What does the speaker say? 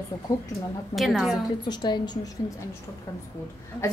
So guckt und dann hat man hier diese Glitzersteinchen. Ich finde es eigentlich dort ganz gut. Also